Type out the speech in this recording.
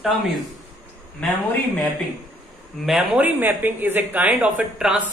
Term is memory mapping. Memory mapping is a kind of a